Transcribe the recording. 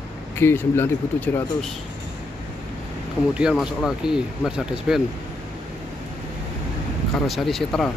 G9700. Kemudian masuk lagi Mercedes-Benz karoseri Setra.